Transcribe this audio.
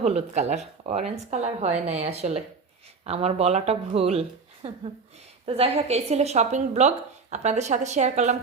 হলুদ colour, orange colour হয় নাই আসলে, আমার বলাটা ভুল। তো যাই হোক, এই ছিল শপিং ব্লগ, আপনাদের সাথে শেয়ার করলাম।